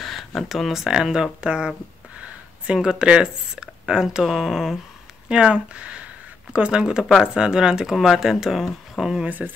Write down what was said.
Anto nos a end up ta 5-3. Anto, ja, kosnan ku ta pasa durante kombate, anto gewoon mi mester.